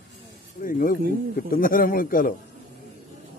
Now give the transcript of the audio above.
നിങ്ങൾ കിട്ടുന്നവരെ നമ്മൾ നിൽക്കാലോ.